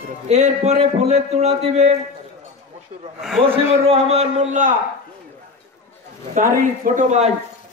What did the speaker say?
এরপরে ফুলের তোড়া দিবেন মশিউর রহমান মোল্লা, তারই ছোট ভাই।